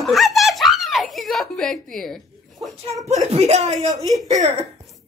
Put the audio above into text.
I'm not trying to make you go back there. Quit trying to put it behind your ear.